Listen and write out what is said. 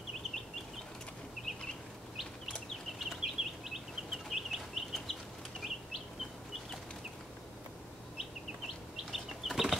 (no speech)